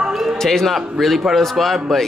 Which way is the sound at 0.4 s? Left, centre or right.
Centre.